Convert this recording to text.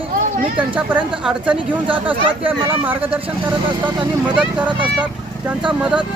मी त्यांच्यापर्यंत अडचणी घेऊन जात असतात, ते मला मार्गदर्शन करत असतात आणि मदत करत असतात. त्यांचा मदत.